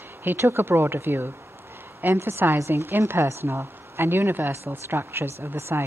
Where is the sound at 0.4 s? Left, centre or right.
Right.